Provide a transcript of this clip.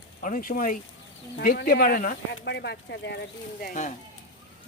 অনেক সময় দেখতে পারে না। একবারে বাচ্চা দেয় আর ডিম দেয়। হ্যাঁ।